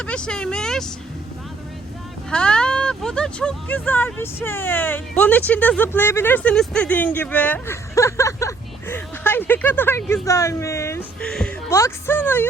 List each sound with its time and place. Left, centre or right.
0.0 s speech: centre
2.3 s speech: centre